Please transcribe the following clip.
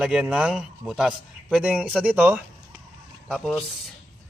Lagyan ng butas. Pwedeng isa dito, tapos.